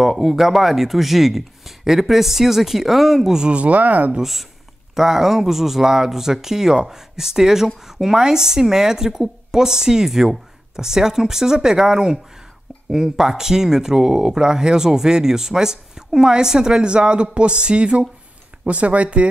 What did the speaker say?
O gabarito, o jig, ele precisa que ambos os lados, tá? Ambos os lados aqui, ó, estejam o mais simétrico possível, tá certo? Não precisa pegar um paquímetro para resolver isso, mas o mais centralizado possível você vai ter.